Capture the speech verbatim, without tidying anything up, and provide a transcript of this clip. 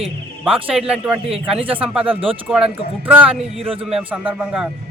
Bauxite లాంటి ఖనిజ సంపదలు దోచుకోవడానికి కుట్ర అని ఈరోజు మేము సందర్భంగా.